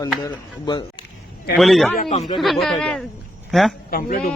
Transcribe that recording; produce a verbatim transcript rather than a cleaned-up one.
અંદર બ- બોલી જા. હે?